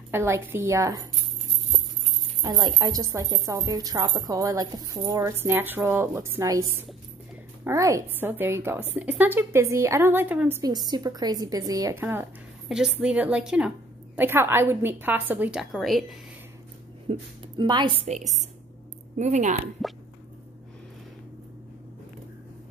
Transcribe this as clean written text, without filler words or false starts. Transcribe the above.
I like the, I just like it. It's all very tropical. I like the floor. It's natural. It looks nice. All right, so there you go. It's not too busy. I don't like the rooms being super crazy busy. I just leave it like, you know, like how I would possibly decorate my space. Moving on.